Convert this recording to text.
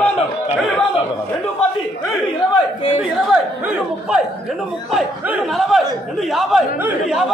210, 220, 220, 230, 230, 240, 250, 250.